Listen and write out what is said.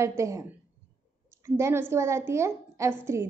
करते हैं। Then उसके बाद आती है F3।